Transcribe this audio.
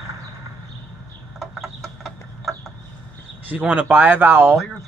She's going to buy a vowel.